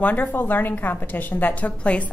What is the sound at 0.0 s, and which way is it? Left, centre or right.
A woman's voice, left.